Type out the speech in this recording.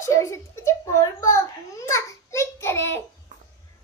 সরস্বতী পুজো পড়বো, ক্লিক করে।